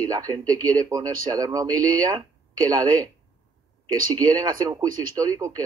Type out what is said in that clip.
La gente quiere ponerse a dar una homilía, que la dé. Que si quieren hacer un juicio histórico, que